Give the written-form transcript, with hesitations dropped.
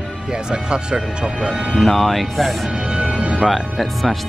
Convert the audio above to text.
Yeah, it's like custard and chocolate. Nice. Very nice. Right, let's smash